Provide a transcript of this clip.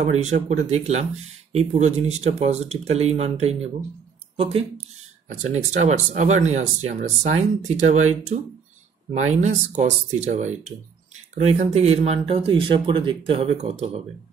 আবার হিসাব করে দেখলাম এই পুরো জিনিসটা পজিটিভ, তাহলে এই মানটাই নেব। ওকে, আচ্ছা, নেক্সট আবার নিয়ে আসছি আমরা sine theta by two minus cos theta by two, কারণ এখান থেকে এর মানটাও তো হিসাব করে দেখতে হবে কত হবে।